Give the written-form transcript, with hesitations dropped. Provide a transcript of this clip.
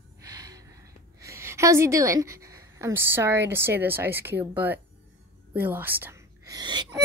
How's he doing? I'm sorry to say this, Ice Cube, but we lost him.